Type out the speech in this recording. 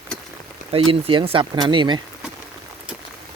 ได้ยินเสียงสับขนาดนี้ไหม